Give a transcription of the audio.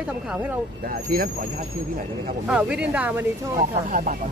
ทำข่าวให้เรา ได้พี่นั้นขออนุญาตชื่อพี่หน่อยได้ไหมครับผม วิรินดามณีโชติค่ะ ขอถ่ายบัตร